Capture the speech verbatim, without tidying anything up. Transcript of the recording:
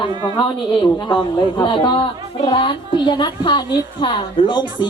ของเฮานี่เอง ถูก นะคะ ต้องเลยครับ แล้วก็ร้านปิยนัทพาณิชย์ค่ะ โรงสี